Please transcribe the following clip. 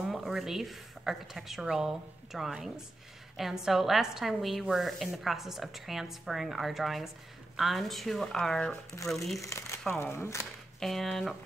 Relief architectural drawings. And so last time we were in the process of transferring our drawings onto our relief foam, and